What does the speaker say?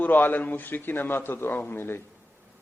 Alel müşrikine ma tad'uhum ileyh.